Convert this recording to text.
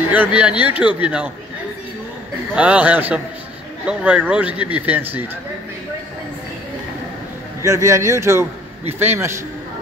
You're going to be on YouTube, you know. I'll have some. Don't worry, Rosie, give me a pancit. You're going to be on YouTube. Be famous.